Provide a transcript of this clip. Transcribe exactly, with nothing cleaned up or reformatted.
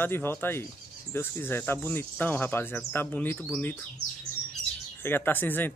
Tá de volta aí, se Deus quiser. Tá bonitão, rapaziada. Tá bonito, bonito. Chega a tá cinzento.